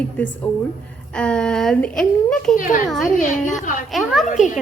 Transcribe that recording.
This all. എന്നെ കേൾക്കാൻ ആര് വേണം? ആരും കേൾക്കണ്ട.